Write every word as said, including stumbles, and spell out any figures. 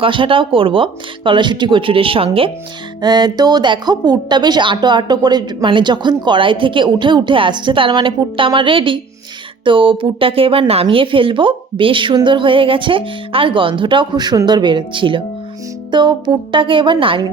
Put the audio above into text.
কষাটাও করব কড়াইশুঁটি কচুরের সঙ্গে। তো দেখো পুরটা বেশ আটো আটো করে, মানে যখন কড়াই থেকে উঠে উঠে আসছে তার মানে পুরটা আমার রেডি। তো পুরটাকে এবার নামিয়ে ফেলবো। বেশ সুন্দর হয়ে গেছে আর গন্ধটাও খুব সুন্দর বেরোচ্ছিলো। তো পুরটাকে এবার।